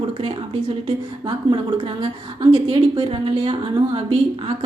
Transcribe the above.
கொடுக்குறேன் அப்படின்னு சொல்லிட்டு வாக்குமூலம் கொடுக்குறாங்க. அங்கே தேடி போயிடுறாங்க இல்லையா அனு, அபி, ஆகாஷ்.